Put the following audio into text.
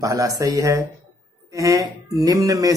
पहला सही है। निम्न में।